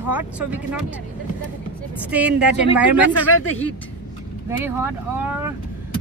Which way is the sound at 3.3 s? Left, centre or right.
Left.